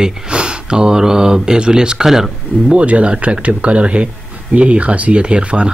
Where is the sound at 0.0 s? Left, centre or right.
Right.